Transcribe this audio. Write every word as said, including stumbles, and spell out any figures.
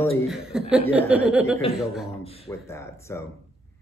Really, yeah, you couldn't go wrong with that. So.